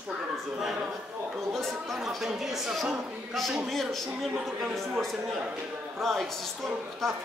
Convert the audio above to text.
Organizohen, po ndërsa këta në pengesa shumë, shumë mirë, shumë mirë më të organizuar se ne. Pra ekzistojnë këta.